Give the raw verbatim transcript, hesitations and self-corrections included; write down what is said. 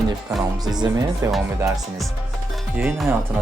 Kanalımızı izlemeye devam edersiniz. Yayın hayatına